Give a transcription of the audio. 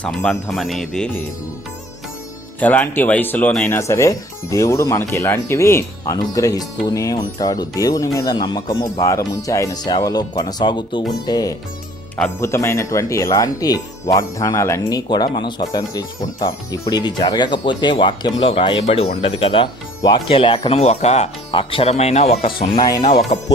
సంబంధం అనేదే లేదు. ఎలాంటి వయసులోనైనా సరే దేవుడు మనకి ఇలాంటివి అనుగ్రహిస్తూనే ఉంటాడు. దేవుని మీద నమ్మకము భారముంచి ఆయన సేవలో కొనసాగుతూ ఉంటే అద్భుతమైనటువంటి ఎలాంటి వాగ్దానాలన్నీ కూడా మనం స్వతంత్రించుకుంటాం. ఇప్పుడు ఇది జరగకపోతే వాక్యంలో వ్రాయబడి ఉండదు కదా. వాక్య లేఖనము ఒక అక్షరమైన, ఒక సున్నా అయినా, ఒక